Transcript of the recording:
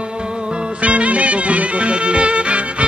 Αυτό που λέει Κωστάκη.